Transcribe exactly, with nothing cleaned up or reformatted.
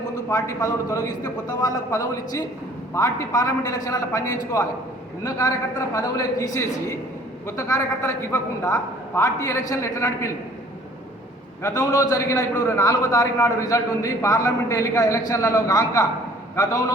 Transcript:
ముందు పార్టీ పదవులు తొలగిస్తే కొత్త వాళ్ళకు పదవులు ఇచ్చి పార్టీ పార్లమెంట్ ఎలక్షన్లలో పని చేయించుకోవాలి. ఉన్న కార్యకర్తల పదవులే తీసేసి కొత్త కార్యకర్తలకు ఇవ్వకుండా పార్టీ ఎలక్షన్లు ఎట్లా నడిపింది? గతంలో జరిగిన, ఇప్పుడు నాలుగో తారీఖు నాడు రిజల్ట్ ఉంది, పార్లమెంట్ ఎన్నిక ఎలక్షన్లలో కాక గతంలో.